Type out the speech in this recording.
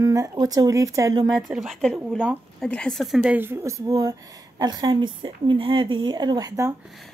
وتوليف تعلمات الوحدة الأولى. هذه الحصة تندرج في الأسبوع الخامس من هذه الوحدة.